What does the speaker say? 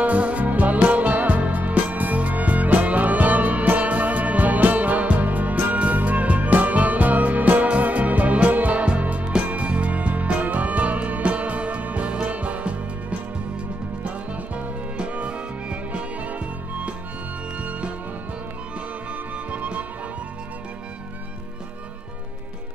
La la la. La la la la la la la. La la la la la la la. La la la la la la la. La la la la la la.